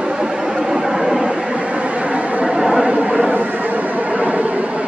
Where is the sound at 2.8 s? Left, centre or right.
Right.